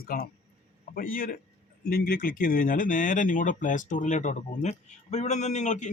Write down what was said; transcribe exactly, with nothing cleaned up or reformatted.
കാണാം. അപ്പോൾ ഈ ഒരു ലിങ്കിൽ ക്ലിക്ക് ചെയ്ത് കഴിഞ്ഞാൽ നേരെ നിങ്ങളുടെ പ്ലേ സ്റ്റോറിലോട്ടാണ് പോകുന്നത്. അപ്പോൾ ഇവിടെ നിന്ന് നിങ്ങൾക്ക്.